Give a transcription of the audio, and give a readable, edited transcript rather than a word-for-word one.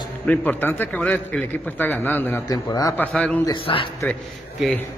Lo importante es que ahora el equipo está ganando. En la temporada pasada era un desastre que